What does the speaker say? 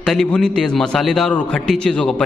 तली भुनी तेज़ मसालेदार और खट्टी चीज़ों का।